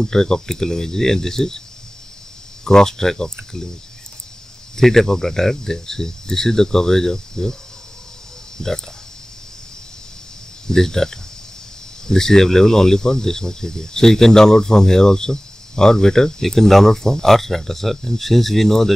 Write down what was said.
Track optical imagery, and this is cross track optical imagery. Three type of data are there. See, this is the coverage of your data. This data. This is available only for this much area. So you can download from here also, or better, you can download from Earth Data Search. And since we know that